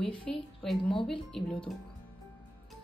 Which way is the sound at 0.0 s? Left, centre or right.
Centre.